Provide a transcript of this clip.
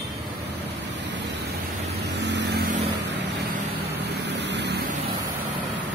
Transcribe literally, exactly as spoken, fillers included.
(no speech)